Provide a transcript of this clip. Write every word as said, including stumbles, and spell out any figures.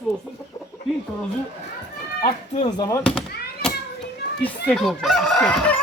Olsun. Hint horozu attığın zaman istek olacak. İstek.